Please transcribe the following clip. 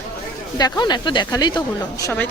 দেখাও না, একটু দেখালেই তো হলো সবাই।